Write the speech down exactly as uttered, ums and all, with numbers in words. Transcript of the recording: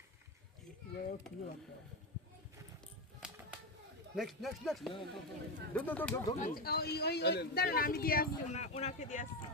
Next, next, next. ওই ওই ওই দাঁড়ান, আমি দিয়ে আসছি, ওনা- ওনাকে দিয়ে আসছি।